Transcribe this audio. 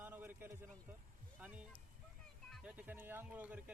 स्नान वगैरे केल्याच्या नंतर आणि या ठिकाणी आंघोळ वगैरे.